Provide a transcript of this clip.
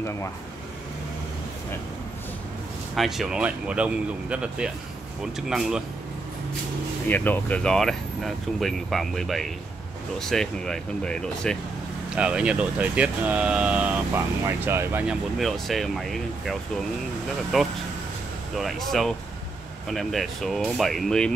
Ra ngoài. Đấy. Hai chiều nóng lạnh mùa đông dùng rất là tiện, 4 chức năng luôn. Nhiệt độ cửa gió đây là trung bình khoảng 17 độ C, 17 hơn 17 độ C. Ở cái nhiệt độ thời tiết khoảng ngoài trời 35 40 độ C, máy kéo xuống rất là tốt, độ lạnh sâu. Con em để số 71.